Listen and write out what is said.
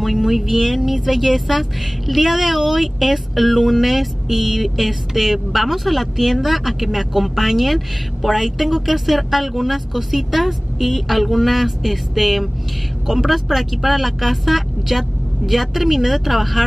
Muy muy bien, mis bellezas. El día de hoy es lunes y vamos a la tienda a que me acompañen. Por ahí tengo que hacer algunas cositas y algunas compras para aquí, para la casa. Ya terminé de trabajar.